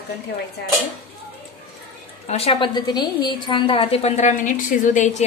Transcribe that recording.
झाकण ठेवायचं आहे. अशा पद्धतीने ही छान 10 ते 15 मिनिट शिजू द्यायची.